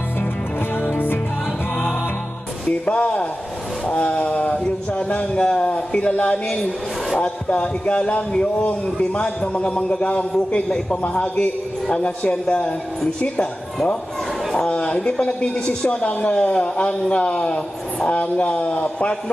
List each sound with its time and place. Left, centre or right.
0.9 s music: left
2.8 s a sound: left
7.2 s speech: left
14.5 s speech: centre